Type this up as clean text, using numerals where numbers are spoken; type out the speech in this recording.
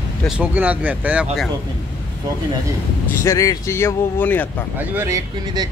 तो शौकीन आदमी आता है आपके यहाँ? शौकीन है जी। जिसे रेट चाहिए वो नहीं आता। हाँ जी, वो रेट क्यों नहीं।